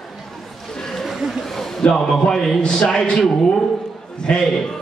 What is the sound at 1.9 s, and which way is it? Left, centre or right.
Speech, centre.